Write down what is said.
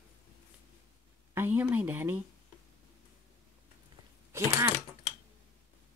Are you my daddy? Yeah.